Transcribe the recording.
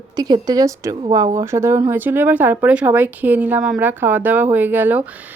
সত্যি খেতে just wow, অসাধারণ হয়েছিল। এবার তারপরে সবাই খেয়ে নিলাম আমরা, খাওয়া দাওয়া হয়ে গেল।